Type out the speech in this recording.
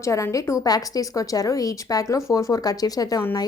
వచ్చారండి. 2 ప్యాక్స్ తీసుకొచ్చారు. Each ప్యాక్లో 4 4 kerchiefs అయితే ఉన్నాయి.